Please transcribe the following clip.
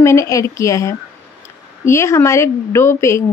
मैंने ऐड किया है। ये हमारे डो पे।